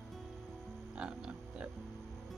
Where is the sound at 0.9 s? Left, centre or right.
Centre.